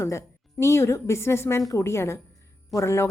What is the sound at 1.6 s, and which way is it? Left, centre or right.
Speech, left.